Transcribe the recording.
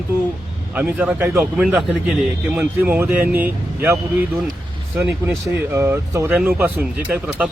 परंतु आम्ही जरा काही डॉक्युमेंट दाखल केले की मंत्री महोदयांनी यापूर्वी सन 1994 पासून जे काही प्रताप.